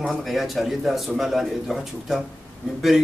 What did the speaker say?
Mahadnaqayaa jaaliyadda Somaliland ee Dooxa joogta min beri.